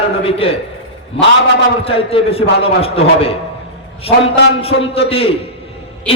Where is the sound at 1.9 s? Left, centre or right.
Left.